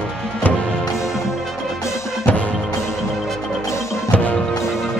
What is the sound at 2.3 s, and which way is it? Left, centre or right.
Music, left.